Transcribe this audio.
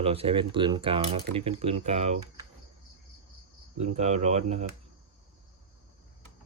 เราใช้เป็นปืนกาวครับตัวนี้เป็นปืนกาว ปืนกาวร้อนนะครับ